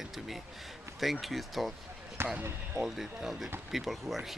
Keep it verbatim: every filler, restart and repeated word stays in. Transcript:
To me. Thank you, Todd, and all the all the people who are here.